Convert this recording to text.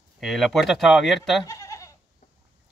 La puerta estaba abierta.